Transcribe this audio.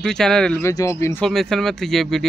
YouTube channel railway job information में। तो ये वीडियो।